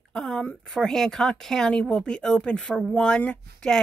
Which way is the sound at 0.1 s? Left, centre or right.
Centre.